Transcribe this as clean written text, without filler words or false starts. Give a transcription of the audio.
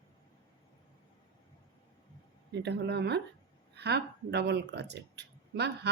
এটা হলো আমার half double crochet বা।